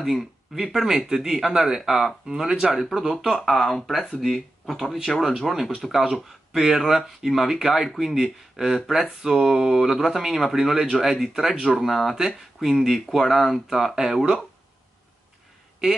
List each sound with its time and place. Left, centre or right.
0.0 s speech: centre
3.9 s speech: centre
4.2 s speech: centre